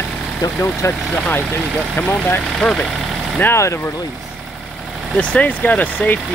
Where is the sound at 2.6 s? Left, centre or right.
Centre.